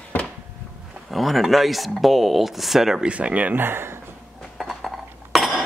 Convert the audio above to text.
I want a nice bowl to set everything in.